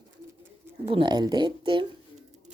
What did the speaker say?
Bunu elde ettim.